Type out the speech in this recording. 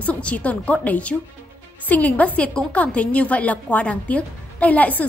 Dụng chí tôn cốt đấy chứ. Sinh linh bất diệt cũng cảm thấy như vậy là quá đáng tiếc, đẩy lại sử.